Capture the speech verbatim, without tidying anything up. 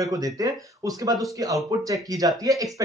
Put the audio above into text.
को देते हैं, उसके बाद उसकी आउटपुट चेक की जाती है।